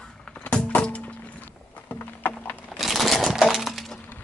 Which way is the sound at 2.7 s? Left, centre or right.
Centre.